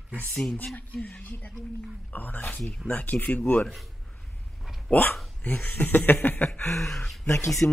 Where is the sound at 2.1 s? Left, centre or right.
Left.